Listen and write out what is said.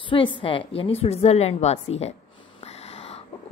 Swiss है, यानी Switzerland वासी है।